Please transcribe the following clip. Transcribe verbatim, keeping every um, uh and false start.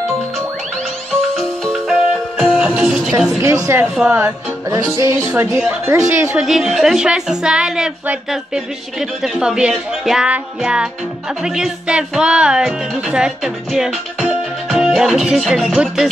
Das ist der Freund, und dann stehe ich vor dir, und dann stehe ich vor dir. Wenn ich weiß, es ist eine Freund, das Baby schickt vor mir. Ja, ja, aber vergiss dein Freund, du bist heute mit mir. Ja, aber steht das Gutes.